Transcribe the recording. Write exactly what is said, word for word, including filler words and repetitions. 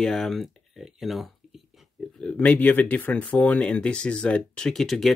Um, you know, maybe you have a different phone and this is uh, tricky to get.